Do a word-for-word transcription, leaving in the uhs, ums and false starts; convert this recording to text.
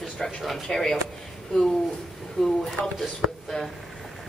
Infrastructure Ontario, who, who helped us with the